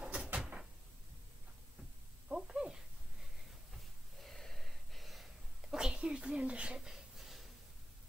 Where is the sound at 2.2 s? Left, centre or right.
Centre.